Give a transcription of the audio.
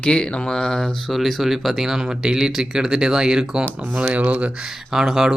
நம்ம சொல்லி சொல்லி பார்த்தீங்கன்னா நம்ம டெய்லி ட்ரிக் எடுத்துகிட்டே தான் இருக்கோம். நம்மளும் எவ்வளோ நானும் ஹார்ட்.